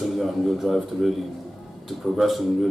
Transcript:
And your drive to really to progress and really.